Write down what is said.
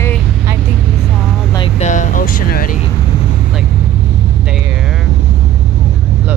I think we saw like the ocean already, like there. Look.